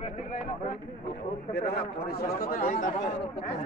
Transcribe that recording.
ᱨᱮᱱᱟᱜ ᱯᱚᱨᱤᱥᱮᱵᱟ ᱞᱟᱹᱭ ᱫᱟᱯᱮ᱾